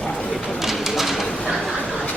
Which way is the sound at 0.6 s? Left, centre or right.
Centre.